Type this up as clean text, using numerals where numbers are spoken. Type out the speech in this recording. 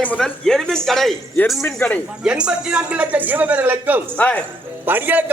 முதல் எறும்பின் கடை, எறும்பின் கடை 84 லட்சம் ஜீவபேதங்களுக்கும் படியளக்க.